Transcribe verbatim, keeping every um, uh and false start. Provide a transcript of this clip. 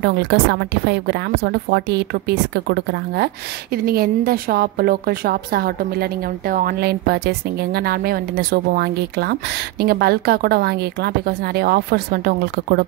உங்களுக்கு seventy five grams வந்து forty eight ருபீஸ்க்கு கொடுக்குறாங்க. இது நீங்கள் எந்த shop, local shops ஆகட்டும், இல்லை நீங்கள் வந்துட்டு ஆன்லைன் பர்ச்சேஸ், நீங்கள் எங்கேனாலுமே வந்துட்டு இந்த சோப்பு வாங்கிக்கலாம். நீங்கள் பல்காக கூட வாங்கிக்கலாம். Because நிறைய ஆஃபர்ஸ் வந்துட்டு உங்களுக்கு கொடுப்பாங்க.